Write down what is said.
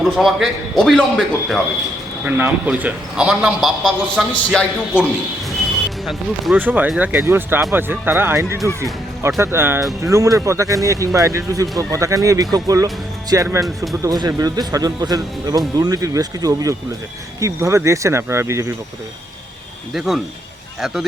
পৌরসভাকে অবিলম্বে করতে হবে। আপনার নাম, পরিচয়? আমার নাম বাপ্পা গোস্বামী, সিআইটিইউ কর্মী। শান্তিপুর পুরসভায় যারা ক্যাজুয়াল স্টাফ আছে তারা আইএনটিটিইউসি অর্থাৎ তৃণমূলের পতাকা নিয়ে কিংবা আইএনটিটিইউসি পতাকা নিয়ে বিক্ষোভ করলো চেয়ারম্যান সুব্রত ঘোষের বিরুদ্ধে স্বজন পোষের এবং দুর্নীতির বেশ কিছু অভিযোগ তুলেছে। কীভাবে দেখছেন আপনারা বিজেপির পক্ষ থেকে? দেখুন, এতদিন।